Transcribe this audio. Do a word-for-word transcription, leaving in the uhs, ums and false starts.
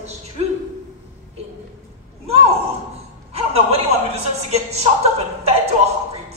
It's true, isn't it? No! I don't know anyone who deserves to get chopped up and fed to a hungry